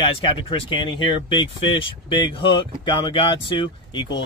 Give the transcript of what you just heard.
Guys, Captain Chris Canning here. Big fish, big hook, Gamakatsu equals